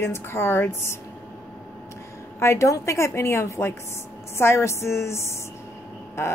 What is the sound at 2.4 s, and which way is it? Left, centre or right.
A woman's voice, left.